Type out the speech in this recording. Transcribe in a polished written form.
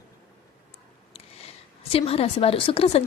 సింహరాశి వారు శుక్ర